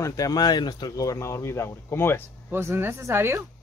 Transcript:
Con el tema de nuestro gobernador Vidaurri. ¿Cómo ves? Pues es necesario.